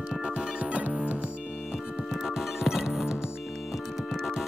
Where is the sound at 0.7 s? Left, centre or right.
Right.